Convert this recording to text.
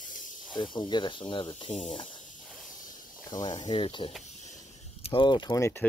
See if we can get us another 10. Come out here to, oh, 22.